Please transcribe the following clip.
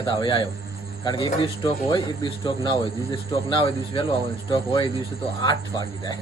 હવે આવ્યો, કારણ કે એક દિવસ સ્ટોક હોય, એક દિવસ સ્ટોક ના હોય. દિવસે સ્ટોક ના હોય દિવસે વહેલો આવે, સ્ટોક હોય એ દિવસે તો 8 વાગી જાય.